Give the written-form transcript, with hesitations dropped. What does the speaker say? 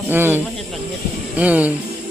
มาเฮ็ดนั่นเฮ็ดนี่ อืม